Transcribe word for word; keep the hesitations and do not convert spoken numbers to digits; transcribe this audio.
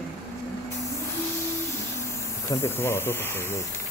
그런데 그건 어쩔 수 없어요. 이게.